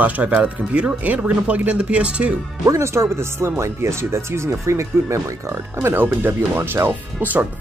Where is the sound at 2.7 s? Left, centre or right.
Right.